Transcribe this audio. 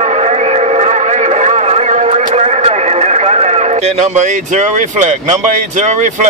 Number 80 reflect. Number 80 reflect.